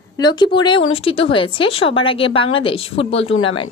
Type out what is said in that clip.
লক্ষ্মীপুরে অনুষ্ঠিত হয়েছে সবার আগে বাংলাদেশ ফুটবল টুর্নামেন্ট।